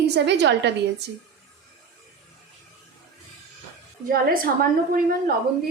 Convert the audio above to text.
হিসাবে জলটা দিয়েছি। জলে সামান্য পরিমাণ লবণ দিয়ে।